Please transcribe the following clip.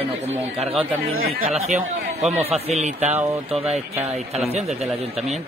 Bueno, como encargado también de instalación, pues hemos facilitado toda esta instalación desde el ayuntamiento.